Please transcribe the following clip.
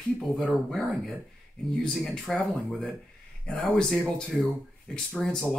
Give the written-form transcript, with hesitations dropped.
People that are wearing it and using and traveling with it. And I was able to experience a lot.